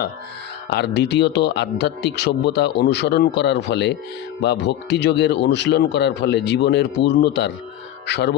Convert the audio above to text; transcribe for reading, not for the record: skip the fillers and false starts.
আর দ্বিতীয়ত আধ্যাত্মিক সভ্যতা অনুসরণ করার ফলে বা ভক্তিযোগের অনুশীলন করার ফলে জীবনের পূর্ণতার।